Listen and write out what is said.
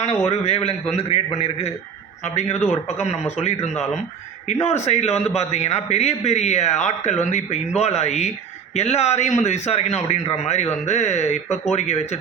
ஒரு வேவ்லெங்த் வந்து கிரியேட் பண்ணியிருக்கு அப்படிங்கிறது ஒரு பக்கம் நம்ம சொல்லிட்டு இருந்தாலும், இன்னொரு சைடில் வந்து பார்த்தீங்கன்னா பெரிய பெரிய ஆட்கள் வந்து இப்போ இன்வால்வ் ஆகி எல்லாரையும் வந்து விசாரிக்கணும் அப்படின்ற மாதிரி வந்து இப்போ கோரிக்கை வச்சுட்டு.